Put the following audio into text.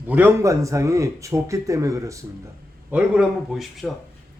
무령관상이 좋기 때문에 그렇습니다. 얼굴 한번 보십시오.